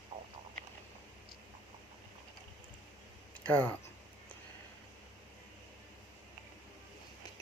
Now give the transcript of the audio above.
ก็